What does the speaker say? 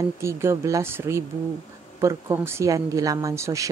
13,000 perkongsian di laman sosial.